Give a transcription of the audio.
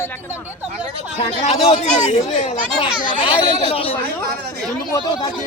అదే వచ్చింది. ఉండిపోతే.